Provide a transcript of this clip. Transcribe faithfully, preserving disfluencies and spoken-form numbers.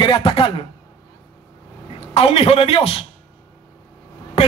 Quiere atacar a un hijo de Dios.